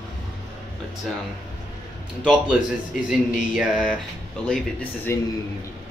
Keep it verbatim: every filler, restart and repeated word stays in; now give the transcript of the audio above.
But um, Dopplers is, is in the, uh, believe it, this is in.